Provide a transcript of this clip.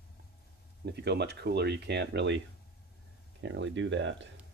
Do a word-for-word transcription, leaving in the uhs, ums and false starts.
And if you go much cooler, you can't really, can't really do that.